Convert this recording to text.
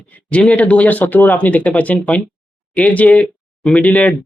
যেমনি এটা 2017-র আপনি দেখতে পাচ্ছেন কয়েন, এর যে মিডিলের।